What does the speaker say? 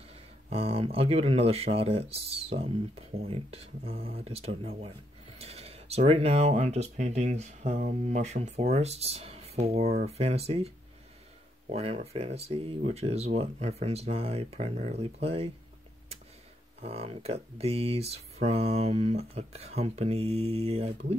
I'll give it another shot at some point. I just don't know when. So right now I'm just painting mushroom forests for fantasy, Warhammer Fantasy, which is what my friends and I primarily play. Got these from a company, I believe.